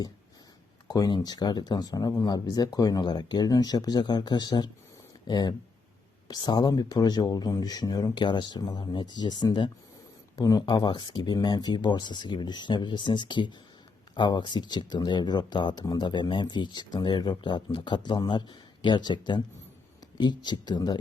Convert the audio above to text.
Coin'ini çıkardıktan sonra bunlar bize coin olarak geri dönüş yapacak arkadaşlar. Sağlam bir proje olduğunu düşünüyorum ki araştırmalar neticesinde bunu AVAX gibi, Menfi borsası gibi düşünebilirsiniz ki AVAX ilk çıktığında airdrop dağıtımında ve Menfi ilk çıktığında airdrop dağıtımında katılanlar gerçekten ilk çıktığında.